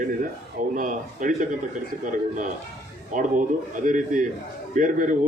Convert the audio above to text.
ಏನಿದೆ ಅವನ್ನ ತಡಿತಕ್ಕಂಥ ಕೆಲಸ ಕಾರ್ಯಗಳನ್ನ ಮಾಡಬಹುದು. ಅದೇ ರೀತಿ ಬೇರೆ ಬೇರೆ.